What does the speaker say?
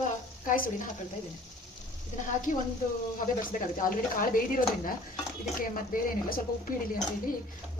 ಕಾಯಿ ಸುಳಿನ ಹಾಕೊಳ್ತಾ ಇದ್ದೇನೆ. ಇದನ್ನು ಹಾಕಿ ಒಂದು ಹಬೆ ಬಡಿಸ್ಬೇಕಾಗುತ್ತೆ. ಆಲ್ರೆಡಿ ಕಾಳು ಬೇಯ್ದಿರೋದ್ರಿಂದ ಇದಕ್ಕೆ ಮತ್ತೆ ಬೇರೆ ಏನಿಲ್ಲ, ಸ್ವಲ್ಪ ಉಪ್ಪು ಹಿಡಿಲಿ ಅಂತ ಹೇಳಿ.